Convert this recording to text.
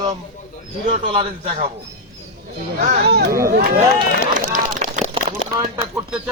Zero tolerance দেখাবো। হ্যাঁ, উন্নয়নটা করতে চাই।